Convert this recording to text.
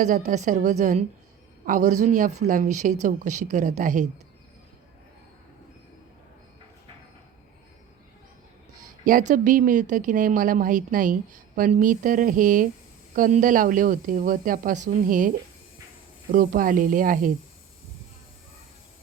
जाता सर्वजण आवर्जून या फुलांविषयी चौकशी करत आहेत. याचं बी मिळतं की नाही मला माहीत नाही, पण मी तर हे कंद लावले होते व त्यापासून हे रोपं आलेले आहेत.